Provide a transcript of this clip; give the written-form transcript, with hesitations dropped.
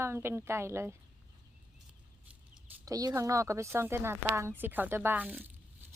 มันเป็นไก่เลย ถ้าอยู่ข้างนอกก็ไปส่องแต่หน้าต่าง สิเข้าแต่บ้าน.